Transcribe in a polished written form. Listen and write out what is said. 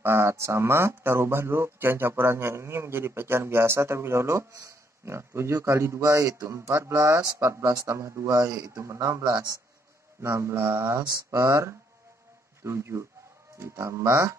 4. Sama, kita rubah dulu pecahan campurannya ini menjadi pecahan biasa terlebih dahulu. Nah, 7 kali 2 yaitu 14, 14 tambah 2 yaitu 16. 16 per 7 ditambah.